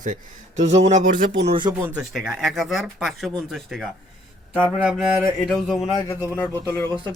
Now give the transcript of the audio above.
তো যমুনা পড়ছে 1550 টাকা, 1550 টাকা। তারপরে আপনার এটাও যমুনা, এটা যমুনার বোতলের অবস্থা।